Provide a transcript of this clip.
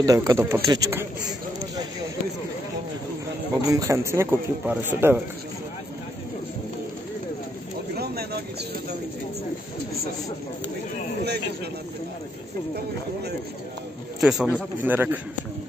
Siodełka do poczyczka. Bo bym chętnie kupił parę siodełek. Tu jest on, winerek.